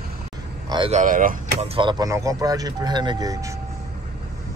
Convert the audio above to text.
Aí, galera, quando fala pra não comprar Jeep Renegade.